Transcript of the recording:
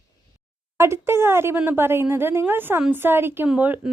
അടുത്ത കാര്യമെന്ന് പറയുന്നത്, നിങ്ങൾ സംസാരിക്കുമ്പോൾ